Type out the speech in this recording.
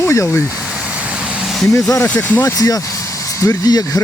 Стояли. І ми зараз як нація тверді, як.